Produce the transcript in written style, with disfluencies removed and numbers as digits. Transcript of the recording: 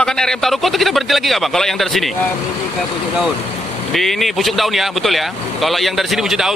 Makan RM Taroko itu kita berhenti lagi nggak, Bang? Kalau yang dari sini? Berhenti ke Pucuk Daun. Di ini Pucuk Daun ya, betul ya? Kalau yang dari sini Pucuk Daun.